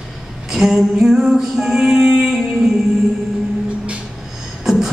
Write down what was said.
Can you hear the